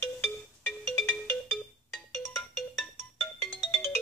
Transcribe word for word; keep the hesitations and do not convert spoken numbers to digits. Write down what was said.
(no speech)